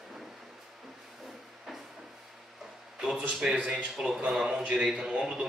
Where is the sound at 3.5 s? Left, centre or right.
Centre.